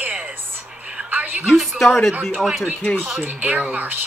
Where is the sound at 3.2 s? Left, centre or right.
Right.